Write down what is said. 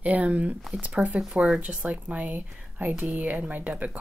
It's perfect for just like my ID and my debit card.